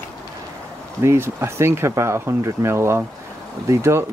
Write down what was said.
These, I think, are about 100 mil long. They don't.